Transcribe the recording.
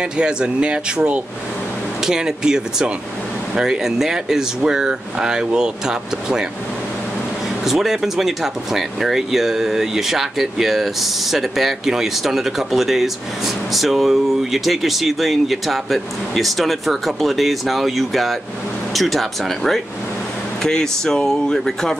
Has a natural canopy of its own. All right, and that is where I will top the plant. Because what happens when you top a plant? All right, you shock it, you set it back, you know, you stun it a couple of days. So you take your seedling, you top it, you stun it for a couple of days. Now you got two tops on it, right? Okay, so it recovers.